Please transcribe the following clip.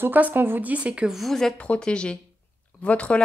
En tout cas, ce qu'on vous dit, c'est que vous êtes protégé. Votre